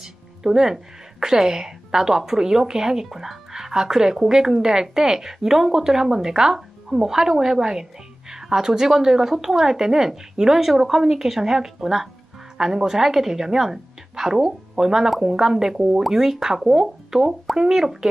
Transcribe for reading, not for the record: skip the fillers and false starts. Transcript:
또는 그래, 나도 앞으로 이렇게 해야겠구나. 아, 그래, 고객 응대할 때 이런 것들을 한번 내가 한번 활용을 해봐야겠네. 아, 조직원들과 소통을 할 때는 이런 식으로 커뮤니케이션을 해야겠구나. 라는 것을 알게 되려면 바로 얼마나 공감되고 유익하고 또 흥미롭게.